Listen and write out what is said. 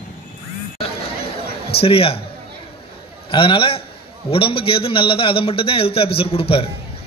சரியா? அதனால உடம்புக்கு எது நல்லதோ அதை மட்டும் தான் ஹெல்த் ஆஃபீஸர் கொடுப்பாரு.